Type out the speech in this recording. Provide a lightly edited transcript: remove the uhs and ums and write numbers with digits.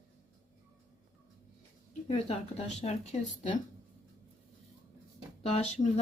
Evet arkadaşlar, kestim. Daha şimdi.